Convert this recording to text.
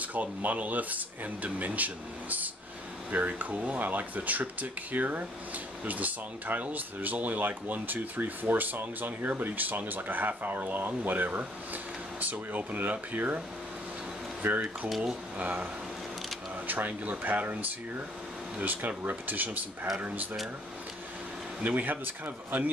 It's called Monoliths and Dimensions. Very cool. I like the triptych here. There's the song titles. There's only like 1, 2, 3, 4 songs on here, but each song is like a half hour long, whatever. So we open it up here. Very cool triangular patterns here. There's kind of a repetition of some patterns there. And then we have this kind of onion.